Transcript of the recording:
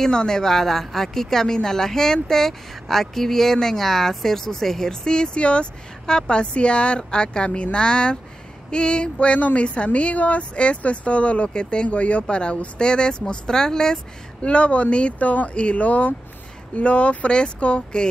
Reno, Nevada. Aquí camina la gente, aquí vienen a hacer sus ejercicios, a pasear, a caminar. Y bueno, mis amigos, esto es todo lo que tengo yo para ustedes, mostrarles lo bonito y lo fresco que